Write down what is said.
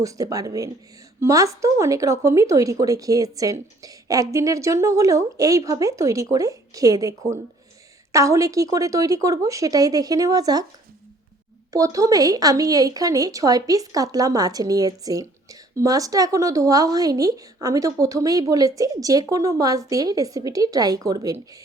বুঝতে পারবেন। মাছ তো অনেক রকমই তৈরি করে খেয়েছেন, একদিনের জন্য হলেও এইভাবে তৈরি করে খেয়ে দেখুন। তাহলে কি করে তৈরি করব সেটাই দেখে নেওয়া যাক। প্রথমেই আমি এইখানে 6 পিস কাতলা মাছ নিয়েছি। মাছটা এখনও ধোয়া হয়নি। আমি তো প্রথমেই বলেছি যে কোনো মাছ দিয়ে রেসিপিটি ট্রাই করবেন।